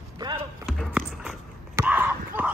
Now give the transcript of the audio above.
Got him.